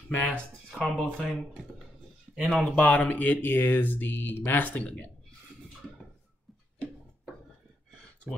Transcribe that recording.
Mast combo thing. And on the bottom, it is the masting again. So